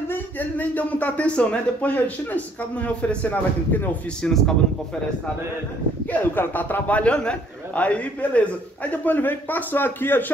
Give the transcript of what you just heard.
Ele nem deu muita atenção, né? Depois eu disse, não, esse cara não vai oferecer nada aqui, porque na oficina os cabos nunca oferecem nada, né? Porque o cara tá trabalhando, né? Aí, beleza. Aí depois ele veio e passou aqui, eu disse,